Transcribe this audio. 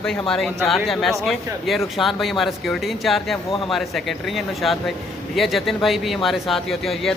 भाई हमारे इंचार्ज हैं मेस के, ये रुखशान भाई हमारे सिक्योरिटी इंचार्ज हैं, वो हमारे सेक्रेटरी हैं नौशाद भाई, ये जतिन भाई भी हमारे साथ ही होते हैं। ये।